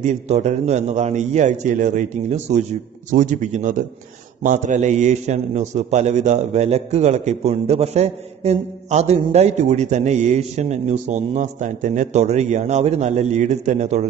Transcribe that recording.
രീതിയിൽ തുടരുന്നു എന്നതാണ് ഈ ആഴ്ചയിലെ റേറ്റിംഗിലും സൂചിപ്പിക്കുന്നത്. മാത്രമല്ല, ഏഷ്യാനെറ്റ് ന്യൂസ് പലവിധ വിലക്കുകളൊക്കെ ഇപ്പോൾ ഉണ്ട്. പക്ഷേ അത് ഉണ്ടായിട്ട് കൂടി തന്നെ ഏഷ്യാനെറ്റ് ന്യൂസ് ഒന്നാം സ്ഥാനത്ത് തന്നെ തുടരുകയാണ്. അവർ നല്ല ലീഡിൽ തന്നെ തുടരുന്നു.